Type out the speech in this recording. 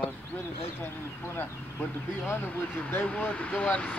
Really, they can't even point out. But to be honest with you, if they were to go out and